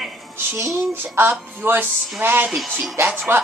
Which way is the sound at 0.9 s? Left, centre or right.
Right.